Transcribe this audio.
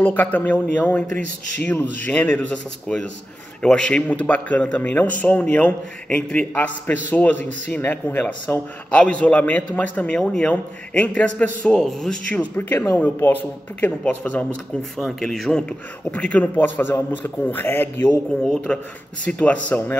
Colocar também a união entre estilos, gêneros, essas coisas. Eu achei muito bacana também, não só a união entre as pessoas em si, né, com relação ao isolamento, mas também a união entre as pessoas, os estilos. Por que não posso fazer uma música com funk ali junto? Ou por que que eu não posso fazer uma música com reggae ou com outra situação, né?